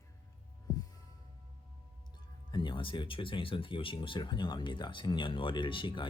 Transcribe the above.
안녕하세요. 최선의 선택에 오신 것을 환영합니다. 생년월일 시가.